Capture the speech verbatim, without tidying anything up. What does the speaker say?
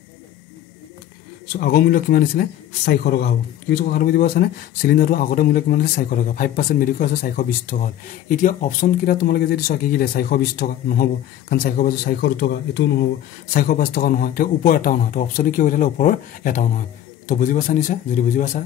চ' আগৰ মূল্য কিমান আছিলে? চাৰিশ টকা হ'ব। কি কৈছোঁ কথাটো বুজি পাইছানে? চিলিণ্ডাৰটো আগতে মূল্য কিমান আছিলে? চাৰিশ টকা। ফাইভ পাৰ্চেণ্ট বৃদ্ধি কৰা হৈছে, চাৰিশ বিছ টকা হ'ল। এতিয়া অপশ্যনকেইটা তোমালোকে যদি চোৱা, কি কি দিয়ে? চাৰিশ বিছ টকা নহ'ব, কাৰণ চাৰিশ পাঁচ চাৰিশ দুটকা, এইটোও নহ'ব। চাৰিশ পাঁচ টকা নহয়, তেওঁ ওপৰ এটাও নহয়। তো অপশ্যনটো কি হৈ থাকিলে? ওপৰৰ এটাও নহয়। তো বুজি পাইছা নিশ্চয়? যদি বুজি পাইছা।